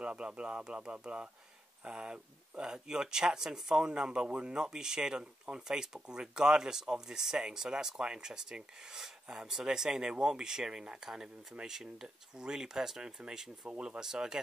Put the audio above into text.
Blah, blah, blah, blah, blah, blah. Your chats and phone number will not be shared on Facebook regardless of this setting. So that's quite interesting. So they're saying they won't be sharing that kind of information. That's really personal information for all of us. So I guess.